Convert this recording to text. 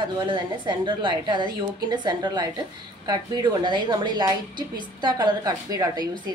അതുപോലെ തന്നെ സെൻട്രലായിട്ട്, അതായത് യോക്കിന്റെ സെൻട്രലായിട്ട് കട്ട് ബീഡ് കൊണ്ട്, അതായത് നമ്മൾ ലൈറ്റ് പിസ്ത കളർ കട്ട് ബീഡാട്ടോ യൂസ്.